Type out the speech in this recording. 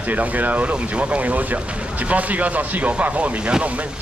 济人过来学，拢毋是我讲伊好食，一包四到三四五百箍的物件拢毋免。